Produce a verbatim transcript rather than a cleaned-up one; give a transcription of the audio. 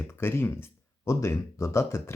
Така рівність. один додати три.